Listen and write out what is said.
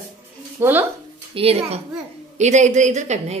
बोलो, ये देखो इधर इधर इधर करना है।